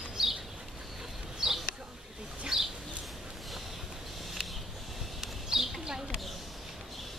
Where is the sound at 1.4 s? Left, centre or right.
Centre.